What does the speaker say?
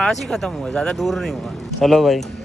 पास ही खत्म हुआ, ज़्यादा दूर नहीं हुआ। चलो भाई।